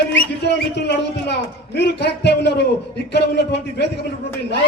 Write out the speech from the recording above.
గిరిజన మిత్రులను అడుగుతున్నా, మీరు కరెక్టే ఉన్నారు. ఇక్కడ ఉన్నటువంటి వేదిక ఉన్నటువంటి.